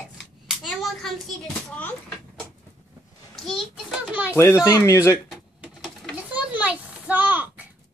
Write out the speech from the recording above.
Anyone come see the song? See, this was my Play the theme music. This was my song.